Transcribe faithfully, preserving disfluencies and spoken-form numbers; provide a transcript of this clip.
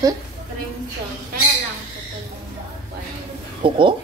Crimson. Kaya lang putol yung mga Kuko?